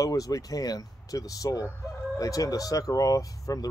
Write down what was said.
Low as we can to the soil. They tend to sucker off from the